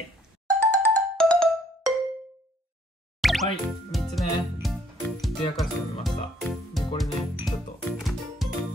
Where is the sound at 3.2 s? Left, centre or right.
Centre.